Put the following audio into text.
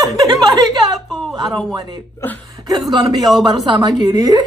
They might got food. I don't want it. Because it's going to be old by the time I get it.